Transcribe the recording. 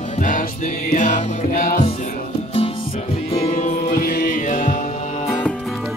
Однажды я поклялся, смогу ли я?